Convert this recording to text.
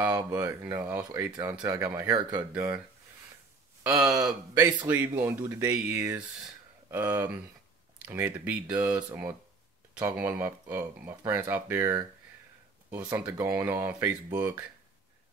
But you know, I was waiting until I got my haircut done. Basically, what we're gonna do today is I'm here at the Beat Does. I'm gonna talk to one of my friends out there. There was something going on Facebook.